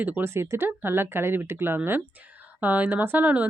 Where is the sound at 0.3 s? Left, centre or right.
Right.